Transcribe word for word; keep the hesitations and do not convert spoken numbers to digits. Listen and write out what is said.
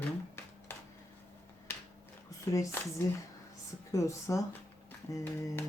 Bu süreç sizi sıkıyorsa e,